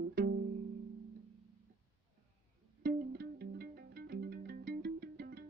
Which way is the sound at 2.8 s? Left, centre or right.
Right.